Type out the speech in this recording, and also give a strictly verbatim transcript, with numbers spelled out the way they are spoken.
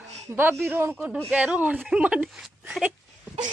भाभी रोण को ढुके रोण दे माडी।